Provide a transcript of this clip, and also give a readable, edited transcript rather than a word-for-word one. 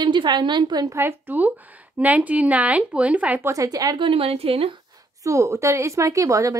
75 9.5 to 99.5 पछाडि चाहिँ add गर्ने भनेको थिएँ, होइन? सो तर यसमा के भयो भने।